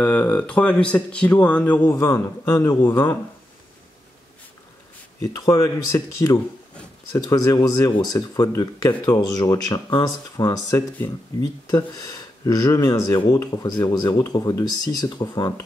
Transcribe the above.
3,7 kg à 1,20 €, donc 1,20 € et 3,7 kg. 7 x 0, 0, 7 x 2, 14, je retiens 1, 7 x 1, 7 et 1, 8. Je mets un 0, 3 x 0, 0, 3 x 2, 6, 3 x 1,